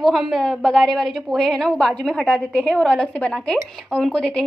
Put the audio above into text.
वो हम बघारे वाले जो पोहे हैं ना वो बाजू में हटा देते हैं और अलग से बना के उनको देते हैं।